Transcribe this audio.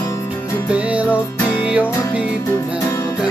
To the bail of be your people now.